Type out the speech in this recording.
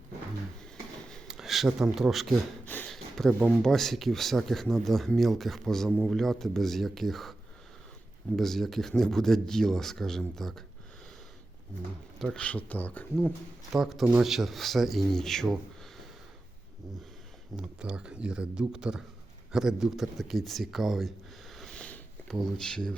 Ще там трошки прибамбасиків всяких треба мелких позамовляти, без яких не буде діла, скажімо так. Так що так. Ну, так то наче все і нічого. Отак. І редуктор. Редуктор такий цікавий получився.